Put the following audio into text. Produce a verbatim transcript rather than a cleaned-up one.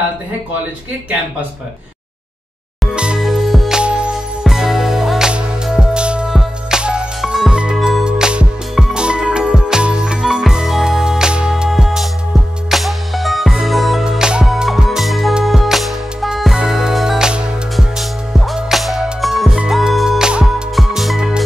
डालते हैं कॉलेज के कैंपस पर।